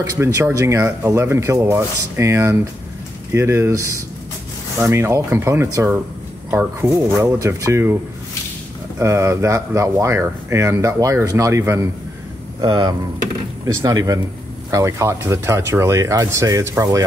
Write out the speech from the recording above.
Truck's been charging at 11 kilowatts, and it is, I mean, all components are cool relative to that wire, and that wire is not even, it's not even like hot to the touch, really. I'd say it's probably